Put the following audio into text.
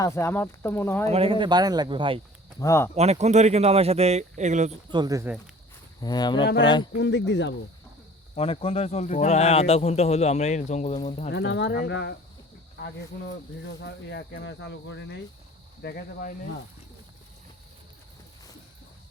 আছে আমার তো মনে হয়। আমার এখান থেকে বাড়ান লাগবে ভাই। হ্যাঁ। অনেকক্ষণ ধরে কিন্তু আমার সাথে এগুলো চলতেছে। হ্যাঁ, আমরা প্রায় আমরা এখন কোন দিক দিয়ে যাবো? অনেকক্ষণ ধরে চলতেছে। প্রায় আধা ঘন্টা হলো আমরা এই জঙ্গলের মধ্যে হাঁটতে। এখন আমার আমরা আগে কোনো ভিডিও ক্যামেরা চালু করে নেই, দেখাতে পারিনি। হ্যাঁ।